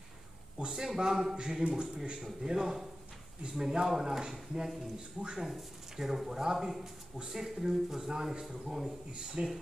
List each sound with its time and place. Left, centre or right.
0.7 s a man's voice: centre
2.4 s speech: centre
4.2 s a man's voice: centre
9.4 s a man's voice: right